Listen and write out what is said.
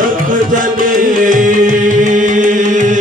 জানে।